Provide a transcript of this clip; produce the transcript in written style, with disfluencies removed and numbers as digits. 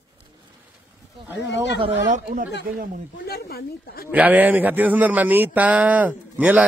Ahí le vamos a regalar una pequeña monita. Una hermanita. Ya ven, mija, tienes una hermanita. Mira.